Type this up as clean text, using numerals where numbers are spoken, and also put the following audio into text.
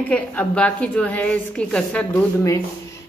कि अब बाकी जो है इसकी कसर दूध में।